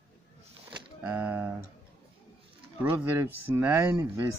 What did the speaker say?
Proverbs 9 verse.